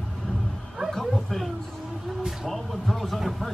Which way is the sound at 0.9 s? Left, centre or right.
Centre.